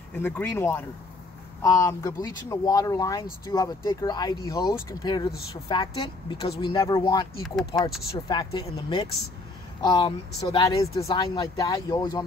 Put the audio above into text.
In the green water. The bleach in the water lines do have a thicker ID hose compared to the surfactant because we never want equal parts of surfactant in the mix. So that is designed like that. You always want to